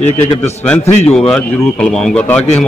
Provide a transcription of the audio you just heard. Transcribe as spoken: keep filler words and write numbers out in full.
एक एक डिस्पेंसरी जो है जरूर खुलवाऊंगा ताकि हम।